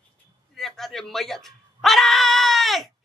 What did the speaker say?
रे करे मैया, अरे।